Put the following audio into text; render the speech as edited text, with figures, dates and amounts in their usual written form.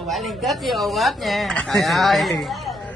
Phải liên kết với OVS nha. Trời ơi.